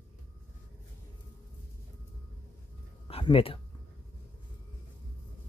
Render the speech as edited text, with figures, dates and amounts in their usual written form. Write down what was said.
한 매듭.